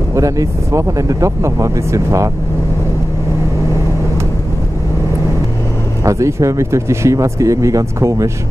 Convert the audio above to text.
Oder nächstes Wochenende doch noch mal ein bisschen fahren. Also ich höre mich durch die Skimaske irgendwie ganz komisch.